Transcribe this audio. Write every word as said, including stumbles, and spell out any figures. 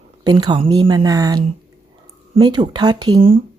เป็นของมีมานาน ไม่ถูกทอดทิ้ง